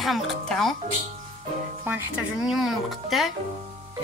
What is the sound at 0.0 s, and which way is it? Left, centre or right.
Speech, centre.